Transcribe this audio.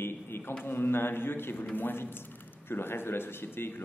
Et quand on a un lieu qui évolue moins vite que le reste de la société, que le